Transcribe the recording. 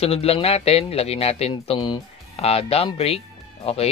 Sunod lang natin, lagay natin itong dam brake. Okay.